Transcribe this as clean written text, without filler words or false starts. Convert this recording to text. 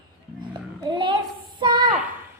Lesser.